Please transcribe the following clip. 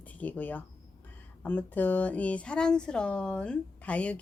스틱이고요. 아무튼 이 사랑스러운 다육이.